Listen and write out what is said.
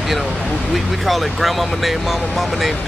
You know, we call it grandmama named mama, mama named.